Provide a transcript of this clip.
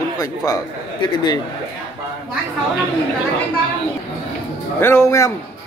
Bún bánh phở tiết canh bì. Hello ông em.